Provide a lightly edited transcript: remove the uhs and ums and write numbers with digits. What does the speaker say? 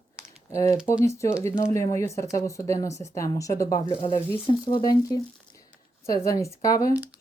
Повністю відновлює мою серцево-судинну систему. Ще добавлю ЛФ8 солоденький. Це замість кави.